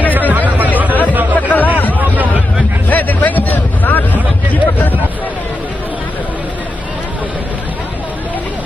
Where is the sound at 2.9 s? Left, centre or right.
Left.